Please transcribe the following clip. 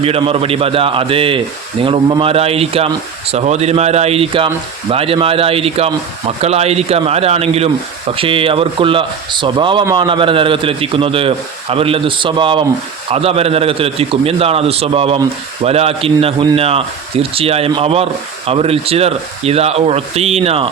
നബിയുടെ മറുപടി ബദ, അതെ, നിങ്ങൾ ഉമ്മമാരായിരിക്കാം, സഹോദരിമാരായിരിക്കാം, ഭാര്യമാരായിരിക്കാം, മക്കളായിരിക്കാം, ആരാണെങ്കിലും പക്ഷേ അവർക്കുള്ള സ്വഭാവമാണ് അവരെ നരകത്തിലെത്തിക്കുന്നത്. അവരിലെ ദുസ്വഭാവം അതവരെ നരകത്തിലെത്തിക്കും. എന്താണ് ആ ദുസ്വഭാവം? വലാകിന്നഹുന്ന, തീർച്ചയായും അവർ, അവരിൽ ചിലർ, ഇദാ ഉഅ്തീന,